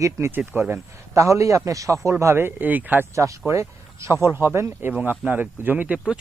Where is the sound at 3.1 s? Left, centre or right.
Right.